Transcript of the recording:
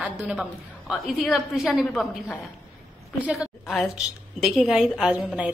अद्दू ने पंपकिन, और इसी के साथ प्रिशा ने भी पंपकिन खाया। प्रिशा का आज देखिए गाइस, आज मैं बनाई।